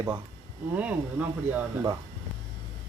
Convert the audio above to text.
บ่ นอนผู้เดียวน่ะ บ่